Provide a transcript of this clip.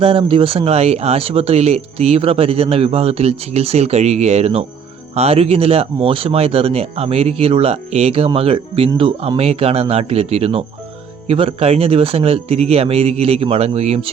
ഏതാനും ദിവസങ്ങളായി ആശുപത്രിയിലെ തീവ്രപരിചരണ വിഭാഗത്തിൽ ചികിത്സയിൽ കഴിയുകയായിരുന്നു. ആരോഗ്യനില മോശമായതറിഞ്ഞ് അമേരിക്കയിലുള്ള ഏക മകൾ ബിന്ദു അമ്മയെ കാണാൻ നാട്ടിലെത്തിയിരുന്നു. ഇവർ കഴിഞ്ഞ ദിവസങ്ങളിൽ തിരികെ അമേരിക്കയിലേക്ക് മടങ്ങുകയും.